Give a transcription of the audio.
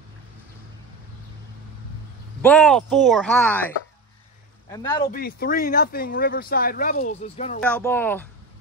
Ball 4 high. And that'll be 3-0 Riverside Rebels is going to foul ball.